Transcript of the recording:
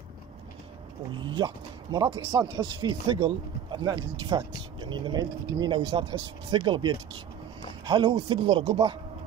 ويا مرات الحصان تحس فيه ثقل أثناء الالتفات، يعني لما يلتفت يمين أو يسار تحس ثقل بيدك. هل هو ثقل رقبة؟